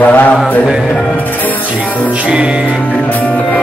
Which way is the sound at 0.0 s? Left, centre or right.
Left.